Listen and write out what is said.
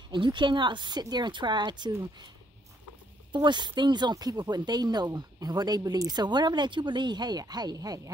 And you cannot sit there and try to force things on people when they know and what they believe. So whatever that you believe, hey, hey, hey,